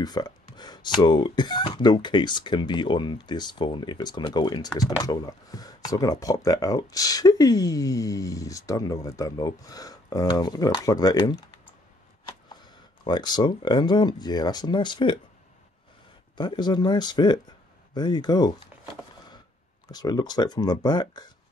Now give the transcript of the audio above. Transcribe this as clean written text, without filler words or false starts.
Fat. So no case can be on this phone if it's going to go into this controller. So I'm going to pop that out. Jeez, don't know, I don't know. I'm going to plug that in like so. And yeah, that's a nice fit. That is a nice fit. There you go. That's what it looks like from the back.